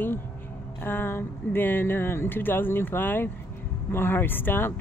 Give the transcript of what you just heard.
Then in 2005, my heart stopped.